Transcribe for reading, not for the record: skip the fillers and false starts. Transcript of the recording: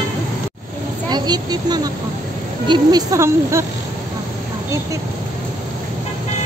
I eat it na nako. Give me some. Eat it.